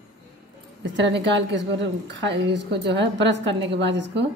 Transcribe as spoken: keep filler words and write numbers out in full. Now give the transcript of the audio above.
इस तरह निकाल के इसको खा इसको जो है ब्रश करने के बाद इसको।